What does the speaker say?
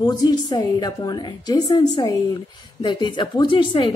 Opposite side upon adjacent side, that is opposite side.